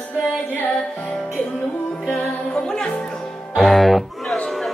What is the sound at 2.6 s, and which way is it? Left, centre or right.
Music, centre.